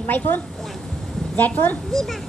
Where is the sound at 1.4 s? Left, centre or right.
Left.